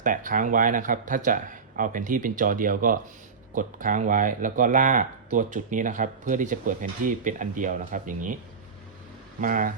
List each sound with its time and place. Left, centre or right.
0.0 s speech: right
9.4 s speech: right